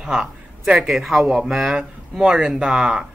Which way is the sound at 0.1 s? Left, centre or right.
Centre.